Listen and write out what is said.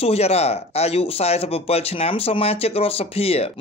សួសយ៉ារ៉ាអាយុ47ឆ្នាំសមាជិករដ្ឋសភា។